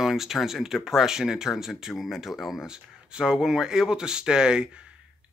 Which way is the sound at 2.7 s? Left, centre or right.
Centre.